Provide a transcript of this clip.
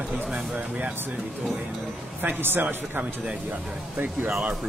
Member, and we absolutely adore him. And thank you so much for coming today, DeAndre. Thank you, Al. I appreciate it.